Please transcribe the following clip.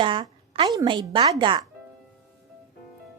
Ay may baga.